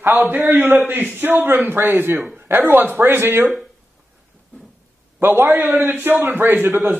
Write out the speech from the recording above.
How dare you let these children praise you? Everyone's praising you. But why are you letting the children praise you? Because